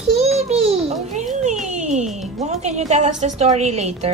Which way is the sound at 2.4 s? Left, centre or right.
Right.